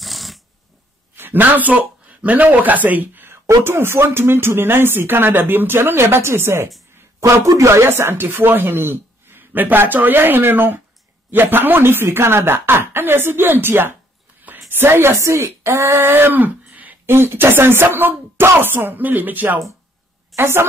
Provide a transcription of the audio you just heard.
Nanso me ne wo kasa yi, Otumfoɔ ntumi ntu ne nan si Canada biom, nti ɛno ne ɛbɛtee sɛ Kwaku deɛ ɔyɛ Santefoɔ hene yi, mepaakyɛ ɔyɛ hene no, yɛpamo ne firi Canada. Ah, ɛne ɛsɛ deɛ ntia sɛ yɛse kyɛ sɛ nsɛm no dɔɔso. Mele mekyia wo nsɛm.